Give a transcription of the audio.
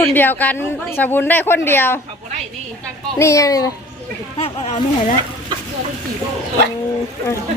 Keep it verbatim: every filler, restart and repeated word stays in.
รุ่นเดียวกันสบุนได้คนเดียว นี่ยังนี่นะ เอานี่ให้แล้ว อืมอ่ะ